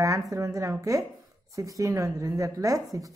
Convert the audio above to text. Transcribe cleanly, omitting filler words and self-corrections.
Answer வந்து நமக்கு 16 வந்துடும். இந்த இடத்துல 16.